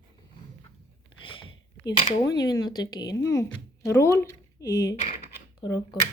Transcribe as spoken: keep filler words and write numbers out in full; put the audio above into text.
І в салоні він отакий. Ну, руль і коробка.